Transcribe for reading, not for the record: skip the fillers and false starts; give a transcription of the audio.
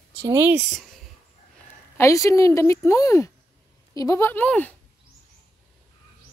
Chinis, ayusin mo yung damit mo. Ibaba mo.